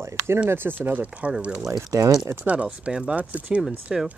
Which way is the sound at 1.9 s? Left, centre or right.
Right.